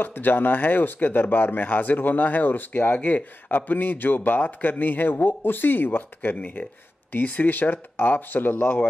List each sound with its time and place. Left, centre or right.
0.0 s speech: left
3.5 s speech: left